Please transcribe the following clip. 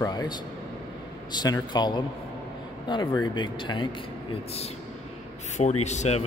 Fries, center column, not a very big tank. It's 47.